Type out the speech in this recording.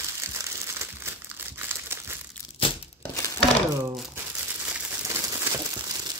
Alors.